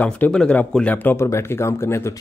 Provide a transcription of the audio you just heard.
Comfortable. अगर आपको laptop पर बैठ के काम करना है तो।